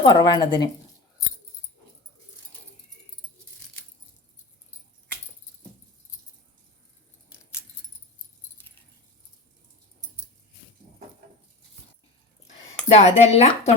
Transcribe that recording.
കുറവാണിതിന്. ഇതെല്ലാം.